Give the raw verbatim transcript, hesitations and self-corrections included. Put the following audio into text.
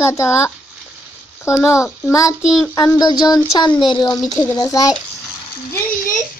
方は、このマーティンジョンチャンネルを見てください。です。